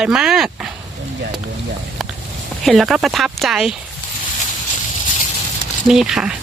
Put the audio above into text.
มาก เรื่องใหญ่เรื่องใหญ่ เห็นแล้วก็ประทับใจ นี่ค่ะ